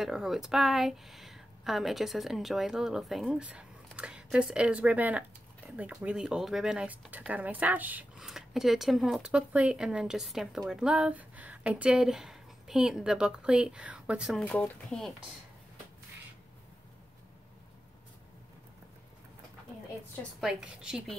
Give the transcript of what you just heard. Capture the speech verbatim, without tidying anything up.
Or who it's by. Um, it just says enjoy the little things. This is ribbon, like really old ribbon I took out of my stash. I did a Tim Holtz bookplate and then just stamped the word love. I did paint the bookplate with some gold paint. And it's just like cheapy.